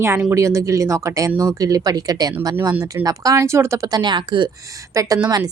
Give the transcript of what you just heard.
ഞാനും കൂടി ഒന്ന് കിള്ളി നോക്കട്ടെ, എന്ന് കിള്ളി പഠിക്കട്ടെ എന്ന് പറഞ്ഞ് വന്നിട്ടുണ്ട്. അപ്പോൾ കാണിച്ചു കൊടുത്തപ്പോൾ തന്നെ ആൾക്ക് പെട്ടെന്ന്.